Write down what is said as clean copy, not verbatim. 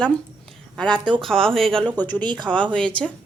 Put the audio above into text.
আর রাতেও খাওয়া হয়ে গেল, কচুরিই খাওয়া হয়েছে।